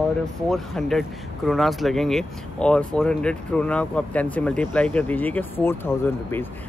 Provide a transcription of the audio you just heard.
और 400 क्रोनास लगेंगे और 400 क्रोना को आप 10 से मल्टीप्लाई कर दीजिए कि 4000 रुपीज़।